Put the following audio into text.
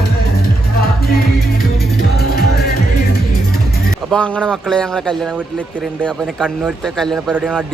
അപ്പോൾ അങ്ങനെ മക്കളെ, ഞങ്ങളെ കല്യാണ വീട്ടിലെത്തിയിട്ടുണ്ട്. അപ്പോൾ പിന്നെ കണ്ണൂരത്തെ കല്യാണ പരിപാടി ഞങ്ങൾ.